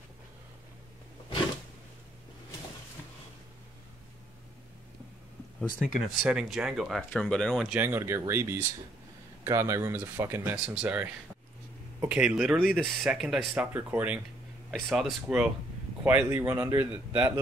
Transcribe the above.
I was thinking of setting Django after him, but I don't want Django to get rabies. God, my room is a fucking mess. I'm sorry. Okay, literally the second I stopped recording, I saw the squirrel quietly run under that little